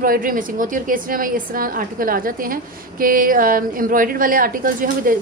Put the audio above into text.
Embroidery missing होती है। और केसरिया में इस तरह आर्टिकल आ जाते हैं कि एम्ब्रॉयडर्ड वाले आर्टिकल जो है वो।